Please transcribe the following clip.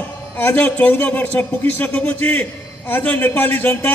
आज 14 वर्ष पुगिसकेपछि आज नेपाली जनता।